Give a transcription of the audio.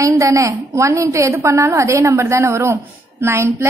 9 தானே. 1 இன்ட்டு எது பண்ணாலும் அதே நம்பர் தானே வரும். 9.